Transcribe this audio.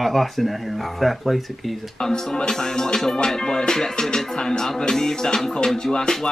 Right, last, innit? You know, fair play to geezer. Summertime, watch a white boy flex with the tan. I believe that I'm cold. You ask why.